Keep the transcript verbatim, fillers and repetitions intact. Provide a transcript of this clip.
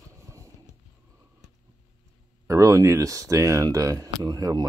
I really need a stand. I don't have my